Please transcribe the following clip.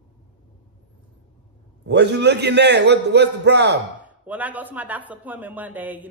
What you looking at? What's the problem? When I go to my doctor's appointment Monday, you